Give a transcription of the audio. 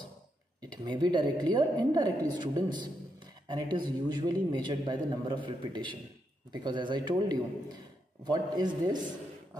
It may be directly or indirectly, students, and it is usually measured by the number of repetition, because as I told you, what is this?